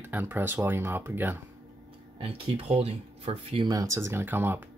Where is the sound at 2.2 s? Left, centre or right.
Right; by 4.6 s centre.